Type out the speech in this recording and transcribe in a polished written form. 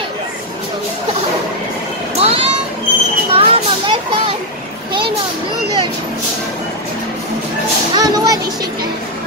Mom, Alexa, Hannah, Lulu. I don't know why they shake their.